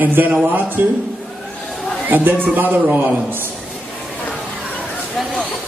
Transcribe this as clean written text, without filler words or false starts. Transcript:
And Vanuatu, and then from other islands.